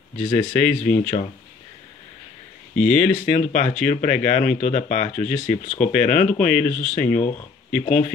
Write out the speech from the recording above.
16, 20, ó. E eles, tendo partido, pregaram em toda parte os discípulos, cooperando com eles o Senhor e